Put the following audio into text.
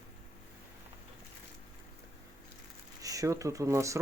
Що тут у нас?